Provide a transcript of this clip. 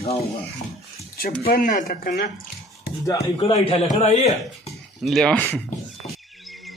गाँव का। चप्पल ना तक ना। जा, कढ़ाई ठा ले, कढ़ाई है। ले।